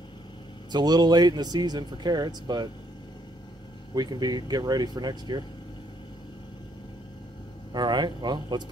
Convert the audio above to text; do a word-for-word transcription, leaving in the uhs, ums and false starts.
It's a little late in the season for carrots, but we can be get ready for next year. All right, well, let's